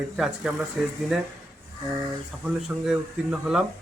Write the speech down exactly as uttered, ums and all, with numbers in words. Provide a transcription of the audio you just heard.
আজকে আমরা শেষ দিনে আহ, সাফল্যের সঙ্গে উত্তীর্ণ হলাম।